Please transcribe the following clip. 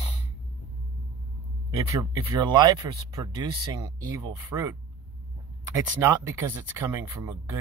If your life is producing evil fruit, it's not because it's coming from a good